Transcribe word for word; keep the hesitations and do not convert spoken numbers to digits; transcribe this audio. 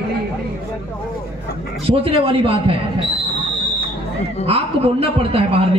सोचने वाली बात है, आपको बोलना पड़ता है बाहर।